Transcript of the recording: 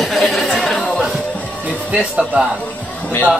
Nyt testataan. Meillä on